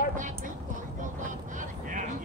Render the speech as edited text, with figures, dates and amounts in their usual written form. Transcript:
That baseball, he goes automatic. Yeah.